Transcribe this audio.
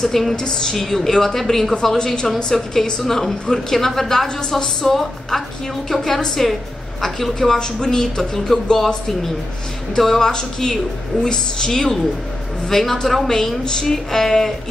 Você tem muito estilo. Eu até brinco, eu falo: "Gente, eu não sei o que que é isso não", porque na verdade eu só sou aquilo que eu quero ser, aquilo que eu acho bonito, aquilo que eu gosto em mim. Então eu acho que o estilo vem naturalmente.